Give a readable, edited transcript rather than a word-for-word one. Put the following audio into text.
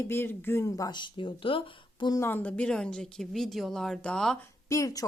Bir gün başlıyordu. Bundan da bir önceki videolarda birçok